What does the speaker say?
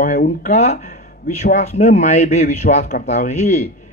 है, उनका विश्वास में मैं भी विश्वास करता हूँ ही।